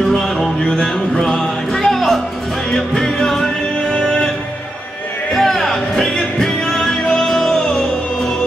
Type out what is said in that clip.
I don't hear them cry. Here we go! Yippee-yi-yay! Yeah! Yippee-yi-yo!